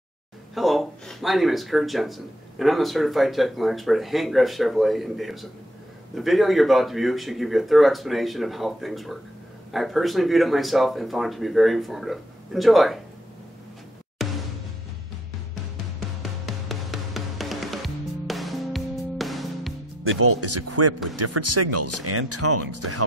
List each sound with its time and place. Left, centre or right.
0.6 s speech: centre
14.2 s music: centre
16.2 s music: centre
20.0 s speech: right